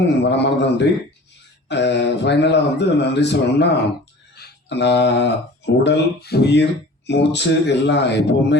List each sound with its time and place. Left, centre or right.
0.2 s speech: left